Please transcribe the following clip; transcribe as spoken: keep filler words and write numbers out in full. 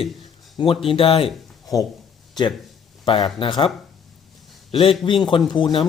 งวดนี้ได้ หก เจ็ด แปด นะครับ เลขวิ่งคนภูน้ำ